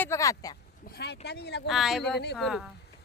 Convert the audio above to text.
बघा आत्या. हाय बघ, हा.